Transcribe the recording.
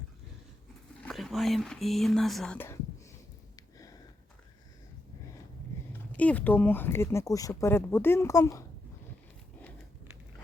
Вкриваємо її назад. І в тому квітнику, що перед будинком.